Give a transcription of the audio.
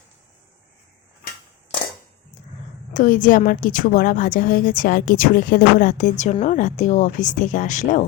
তো এই যে আমার কিছু বড়া ভাজা হয়ে গেছে, আর কিছু রেখে দেবো রাতের জন্য। রাতে ও অফিস থেকে আসলে ও।